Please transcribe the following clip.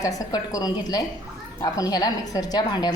असं कट करून घेतलं आहे. आपण ह्याला मिक्सरच्या भांड्या.